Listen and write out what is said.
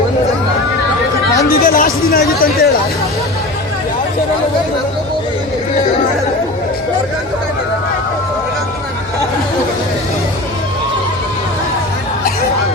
ನಂದಿದೆ last ದಿನ ಆಗಿತ್ತಂತ ಹೇಳ.